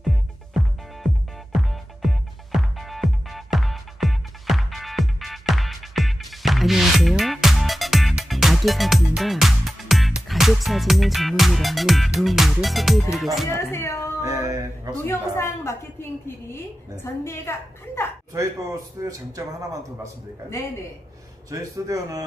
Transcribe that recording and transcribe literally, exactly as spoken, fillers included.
안녕하세요. 아기 사진과 가족 사진을 전문으로 하는 루미오를 소개해드리겠습니다. 안녕하세요. 네, 반갑습니다. 동영상 마케팅 티비 네. 전미애가 간다. 저희 또 스튜디오 장점 하나만 더 말씀드릴까요? 네네. 저희 스튜디오는